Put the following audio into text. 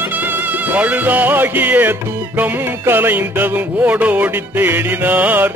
பழுதாகிய தூக்கம் கலைந்ததும் ஓடோடி தேடினார்.